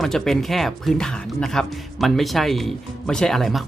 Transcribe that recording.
มันจะเป็นแค่พื้นฐานนะครับ มันไม่ใช่อะไรมาก